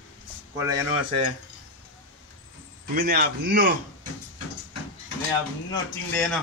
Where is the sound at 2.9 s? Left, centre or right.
Right.